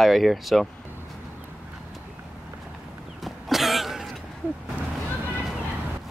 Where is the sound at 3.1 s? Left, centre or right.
Centre.